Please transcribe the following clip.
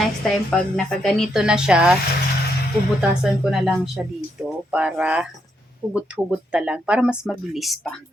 Next time, pag nakaganito na siya, bubutasan ko na lang siya dito para hugot-hugot na lang, para mas mabilis pa.